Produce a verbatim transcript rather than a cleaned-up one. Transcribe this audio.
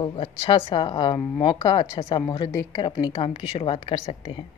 अच्छा सा मौका, अच्छा सा मुहूर्त देखकर अपने काम की शुरुआत कर सकते हैं।